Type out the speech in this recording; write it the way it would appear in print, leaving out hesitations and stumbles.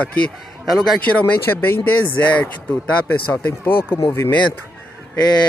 Aqui é um lugar que geralmente é bem desértico, tá, pessoal? Tem pouco movimento.